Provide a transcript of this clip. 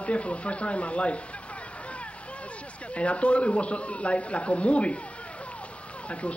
There for the first time in my life. And I thought it was like a movie. Like it was.